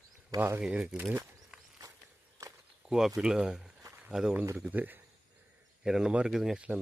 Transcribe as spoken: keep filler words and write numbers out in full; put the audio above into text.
வாகை இருக்குது, கூவாப்பில் அது விழுந்துருக்குது, என்னென்னமோ இருக்குதுங்க ஆக்சுவலாக.